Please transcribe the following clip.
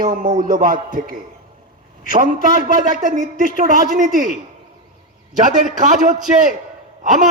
মৌলবাদ থেকে। সন্ত্রাসবাদ একটা নির্দিষ্ট রাজনীতি, যাদের কাজ হচ্ছে আমার।